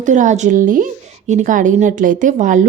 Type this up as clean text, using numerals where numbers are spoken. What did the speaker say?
పోతురాజుల్ని ఈయనకి అడిగినట్లయితే వాళ్ళు.